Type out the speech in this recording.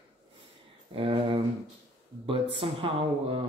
But somehow